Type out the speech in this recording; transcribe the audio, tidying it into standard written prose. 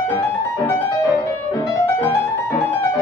(no speech)